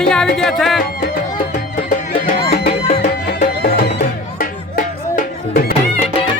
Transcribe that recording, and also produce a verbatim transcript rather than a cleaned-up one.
અહીંયા આવી ગયા છે.